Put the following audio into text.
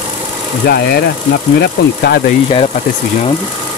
Já era, na primeira pancada aí já era pra ter sujando.